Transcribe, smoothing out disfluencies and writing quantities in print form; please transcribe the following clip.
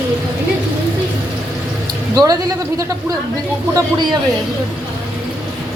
জোরে দিলে তো ভিতরটা পুড়ে, উপরটা পুড়ে যাবে।